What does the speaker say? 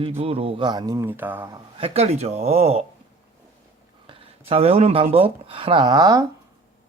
일부러가 아닙니다. 헷갈리죠? 자, 외우는 방법 하나.